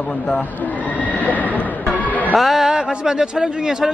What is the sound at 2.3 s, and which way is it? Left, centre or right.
A man's voice, centre.